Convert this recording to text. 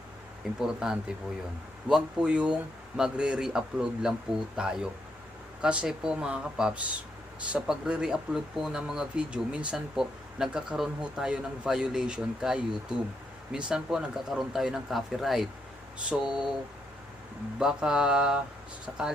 Importante po yun. Huwag po yung magre-re-upload lang po tayo. Kasi po mga kapaps, sa pagre-re-upload po ng mga video, minsan po nagkakaroon ho tayo ng violation kay YouTube. Minsan po nagkakaroon tayo ng copyright. So, baka sakali.